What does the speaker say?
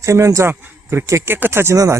세면장 그렇게 깨끗하지는